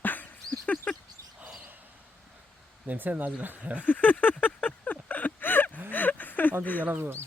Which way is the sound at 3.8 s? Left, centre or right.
Left.